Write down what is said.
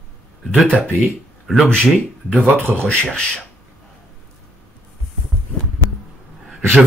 de taper l'objet de votre recherche. Je